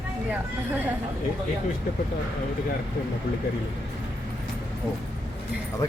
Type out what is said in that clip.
Yeah. ഏറ്റവും ഇഷ്ടപ്പെട്ട ഒരു ക്യാരക്ടർ ഉണ്ടോ പുള്ളിക്കാരിയിൽ? ഓ, അതൊക്കെ.